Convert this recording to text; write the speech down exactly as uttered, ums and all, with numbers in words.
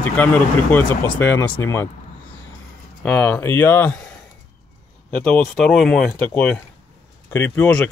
И камеру приходится постоянно снимать. А, я... Это вот второй мой такой крепежик.